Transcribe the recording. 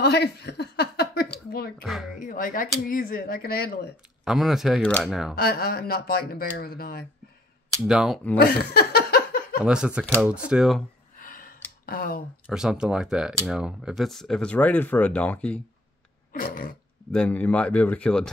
Knife I would want to carry. Like, I can use it. I can handle it. I'm going to tell you right now. I'm not fighting a bear with a knife. Don't, unless it's a Cold Steel. Oh. Or something like that. You know, if it's rated for a donkey, then you might be able to kill a